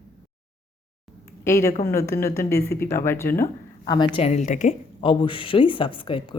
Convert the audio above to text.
এই রকম নতুন নতুন রেসিপি পাওয়ার জন্য আমার চ্যানেলটাকে অবশ্যই সাবস্ক্রাইব করুন।